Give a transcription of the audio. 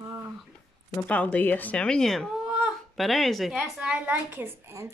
Nu, paldies, ja viņiem. Pareizi. Yes, I like his.